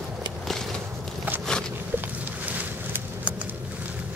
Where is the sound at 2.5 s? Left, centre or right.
Right.